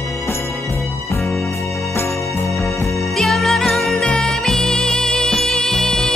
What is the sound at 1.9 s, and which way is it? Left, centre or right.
Music, left.